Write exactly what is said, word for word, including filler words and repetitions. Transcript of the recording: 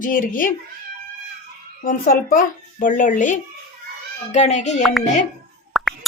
ಜೀರಿಗೆ, ಒಂದು ಸ್ವಲ್ಪ ಬೆಳ್ಳುಳ್ಳಿ, ಒಗ್ಗರಣೆಗೆ ಎಣ್ಣೆ.